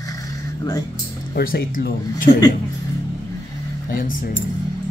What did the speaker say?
Ano eh? Or sa itlog. Char lang. Ayan, sir.